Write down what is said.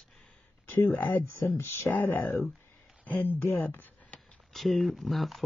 to add some shadow and depth to my